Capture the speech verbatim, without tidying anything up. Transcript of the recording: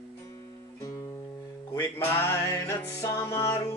Koe ik mei net samar.